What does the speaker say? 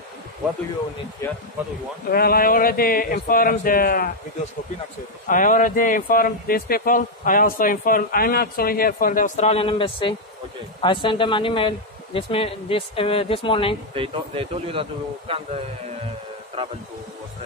What do you need here? What do you want? Well, I already informed these people. I also informed. I'm actually here for the Australian Embassy. Okay. I sent them an email this morning. They told you that you can't travel to Australia.